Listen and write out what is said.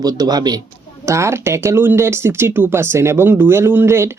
ভাবে। তার tackle win rate 62% এবং dual win rate.